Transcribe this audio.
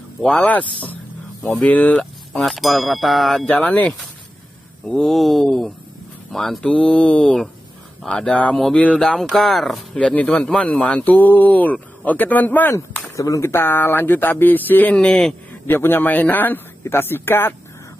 Walas, mobil pengaspal rata jalan nih. Mantul. Ada mobil damkar. Lihat nih teman-teman, mantul. Oke teman-teman, sebelum kita lanjut habisin nih dia punya mainan, kita sikat.